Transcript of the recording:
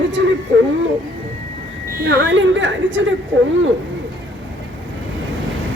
അനുജനെ കൊന്നു. ഞാൻ എന്റെ അനുജനെ കൊന്നു.